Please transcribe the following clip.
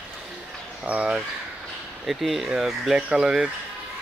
আর এটি ব্ল্যাক কালারের।